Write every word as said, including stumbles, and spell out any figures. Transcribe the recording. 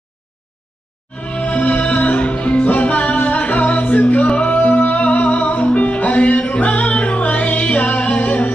But my heart's a gold. I had to run away.